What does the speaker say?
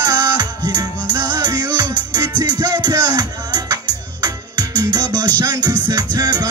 You know I love you, Ethiopia. Baba Shanti said.